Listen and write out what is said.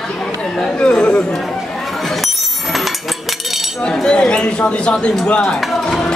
Iso-iso timbang.